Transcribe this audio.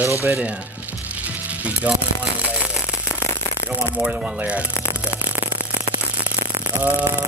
Little bit in. You don't want to layer it. You don't want more than one layer, I should say.